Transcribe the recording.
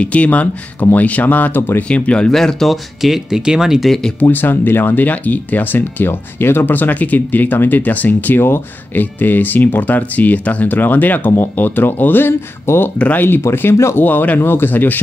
Queman, como Yamato, por ejemplo, Alberto, que te queman y te expulsan de la bandera y te hacen KO. Y hay otros personajes que directamente te hacen KO sin importar si estás dentro de la bandera, como otro Oden o Riley, por ejemplo, o ahora nuevo que salió.